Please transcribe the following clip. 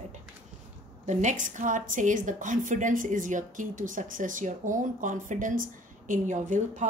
The next card says the confidence is your key to success. Your own confidence in your willpower.